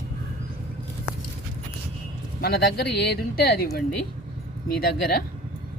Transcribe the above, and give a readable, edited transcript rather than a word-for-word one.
మన దగ్గర ఏది ఉంటే అది ఇవ్వండి మీ దగ్గర.